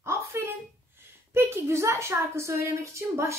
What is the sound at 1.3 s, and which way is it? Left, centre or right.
A child's voice, right.